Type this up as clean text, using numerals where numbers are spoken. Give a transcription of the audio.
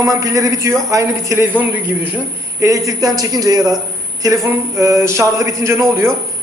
Pilleri bitiyor. Aynı bir televizyon gibi düşünün. Elektrikten çekince ya da telefonun şarjı bitince ne oluyor?